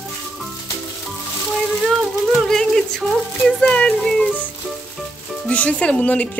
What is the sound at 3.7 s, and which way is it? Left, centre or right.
Speech, centre.